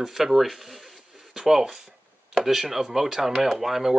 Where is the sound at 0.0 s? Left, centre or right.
Centre.